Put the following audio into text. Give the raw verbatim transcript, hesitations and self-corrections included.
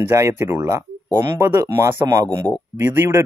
പഞ്ചായത്തിലുള്ള ഒമ്പത് മാസമാകുമ്പോൾ വിധിയുടെ.